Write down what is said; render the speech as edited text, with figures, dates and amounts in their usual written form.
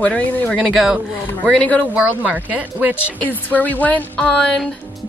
What are we gonna do? We're gonna go to World Market, which is where we went on